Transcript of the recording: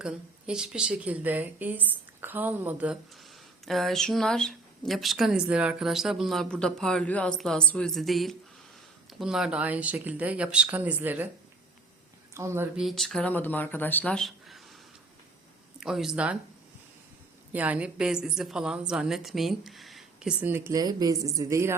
Bakın, hiçbir şekilde iz kalmadı. Şunlar yapışkan izleri arkadaşlar. Bunlar burada parlıyor. Asla su izi değil. Bunlar da aynı şekilde yapışkan izleri. Onları bir çıkaramadım arkadaşlar. O yüzden yani bez izi falan zannetmeyin. Kesinlikle bez izi değil.